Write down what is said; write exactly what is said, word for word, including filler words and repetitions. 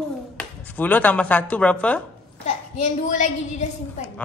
Sepuluh tambah satu berapa? Tak, yang dua lagi dia dah simpan.